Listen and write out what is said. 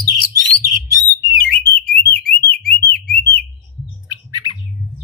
(no speech)